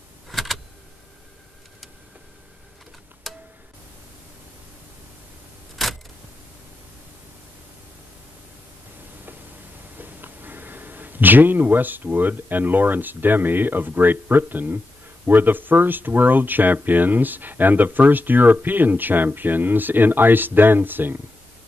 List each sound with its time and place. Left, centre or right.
0.3 s vehicle: centre
3.3 s tick-tock: centre
9.9 s speech: right